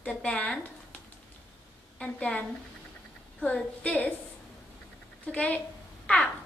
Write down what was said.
The band and then pull this to get it out.